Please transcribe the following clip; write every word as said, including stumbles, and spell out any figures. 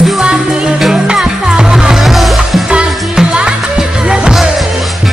Suamiku nakal lagi, lagi-lagi begini.